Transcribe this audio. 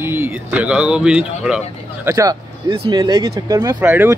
इस जगह को भी नहीं छोड़ा। अच्छा, इस मेले के चक्कर में फ्राइडे को।